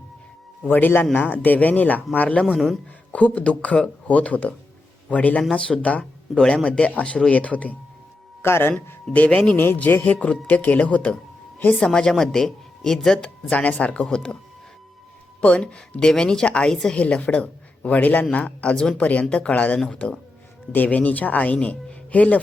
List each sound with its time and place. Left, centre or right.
0.7 s a man's voice: left
5.4 s a man's voice: centre
8.4 s speech: left
9.1 s a man's voice: left
9.6 s speech: left
9.8 s speech: left
11.8 s a woman's voice: centre
13.5 s a man's voice: left
15.4 s a man's voice: left
17.0 s a man's voice: left